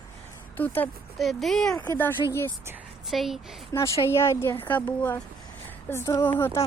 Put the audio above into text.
Тут дырки даже есть. Це наша ядерка була з другого там.